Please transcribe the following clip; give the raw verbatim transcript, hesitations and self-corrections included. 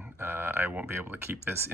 Uh, I won't be able to keep this